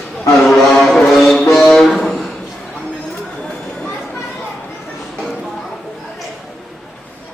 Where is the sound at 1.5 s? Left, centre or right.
Centre.